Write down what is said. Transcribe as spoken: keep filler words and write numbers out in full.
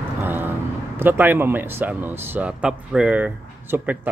Um, punta tayo mamaya sa ano, sa top rare, super top.